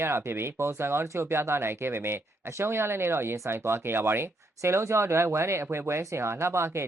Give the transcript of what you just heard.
ရတာဖြစ်ပြီးပုံစံကောင်းတချို့ပြသနိုင်ခဲ့ပေမဲ့အရှုံးရလဒ်နဲ့တော့ရင်ဆိုင်သွားခဲ့ရပါတယ်။စိန်လုံးချောအတွက်ဝမ်းနဲ့အဖွင့်ပွဲစဉ်ဟာလှပခဲ့